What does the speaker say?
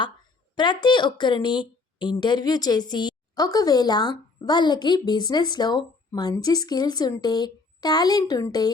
ప్రతి ఒక్కరిని ఇంటర్వ్యూ చేసి ఒకవేళ వాళ్ళకి బిజినెస్లో మంచి స్కిల్స్ ఉంటే, టాలెంట్ ఉంటే.